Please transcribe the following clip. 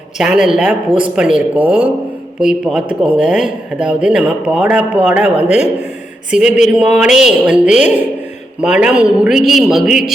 சேனலில் போஸ்ட் பண்ணியிருக்கோம், போய் பார்த்துக்கோங்க. அதாவது நம்ம பாட பாட வந்து சிவபெருமானே வந்து மனம் உருகி மகிழ்ச்சி.